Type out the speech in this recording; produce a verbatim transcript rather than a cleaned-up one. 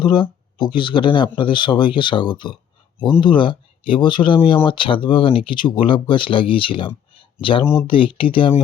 বন্ধুরা, পুকিস গার্ডেনে আপনাদের সবাইকে স্বাগত। বন্ধুরা, এবছর আমি আমার ছাদ বাগানে কিছু গোলাপ গাছ লাগিয়েছিলাম, যার মধ্যে একটিতে আমি।